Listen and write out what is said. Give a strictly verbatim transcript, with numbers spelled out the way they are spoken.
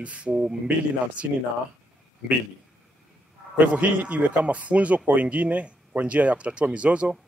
Elfu mbili na hamsini na mbili. Kwa hivyo hii iwe kama funzo kwa wengine kwa njia ya kutatua mizozo.